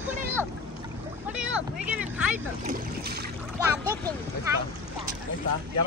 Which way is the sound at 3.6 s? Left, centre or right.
Centre.